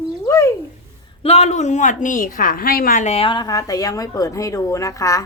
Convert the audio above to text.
รอรุ่นงวดนี้ค่ะ ให้มาแล้วนะคะ แต่ยังไม่เปิดให้ดูนะคะ